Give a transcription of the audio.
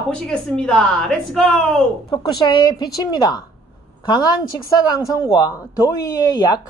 보시겠습니다. Let's go! 푸쿠샤의 빛입니다. 강한 직사광선과 더위에 약한